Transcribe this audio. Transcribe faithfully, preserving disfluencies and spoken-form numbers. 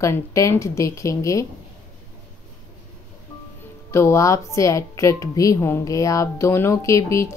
Content देखेंगे तो आपसे अट्रैक्ट भी होंगे। आप दोनों के बीच।